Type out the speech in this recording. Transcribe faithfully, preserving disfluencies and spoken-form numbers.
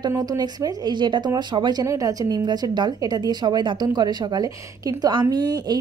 একটা নতুন এক্সপিরিয়েন্স। এই যে এটা তোমরা সবাই চেনো, এটা হচ্ছে নিম গাছের ডাল, এটা দিয়ে সবাই দাঁতন করে সকালে। কিন্তু আমি এই